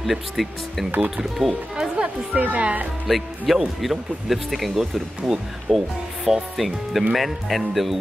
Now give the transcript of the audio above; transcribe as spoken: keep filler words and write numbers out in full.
Lipsticks and go to the pool. I was about to say that. Like, yo, you don't put lipstick and go to the pool. Oh, fourth thing, the men and the